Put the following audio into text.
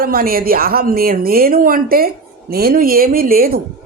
అనేది అహం నేను, నేను అంటే నేను ఏమీ లేదు.